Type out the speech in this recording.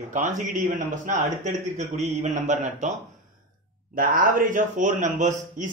Consecutive even நம்பர்ஸ்னா அடுத்தடுத்து இருக்கக்கூடிய even நம்பர்னு அர்த்தம். The average of four numbers is